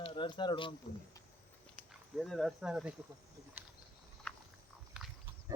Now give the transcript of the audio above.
2000 ಅನ್ಕೊಂಡು ಬೇರೆ 2000.